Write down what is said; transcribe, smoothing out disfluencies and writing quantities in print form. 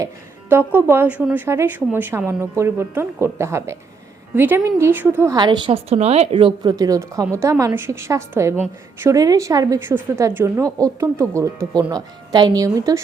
ত্বক ও বয়স অনুসারে সময় সামান্য পরিবর্তন করতে হবে। ভিটামিন ডি শুধু হাড়ের স্বাস্থ্য নয়, রোগ প্রতিরোধ ক্ষমতা, মানসিক স্বাস্থ্য এবং শরীরের সার্বিক সুস্থতার জন্য অত্যন্ত গুরুত্বপূর্ণ। তাই নিয়মিত।